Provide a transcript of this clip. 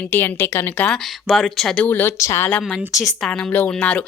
ఏంటి అంటే కనుక వారు చదువులో చాలా మంచి స్థానంలో ఉన్నారు.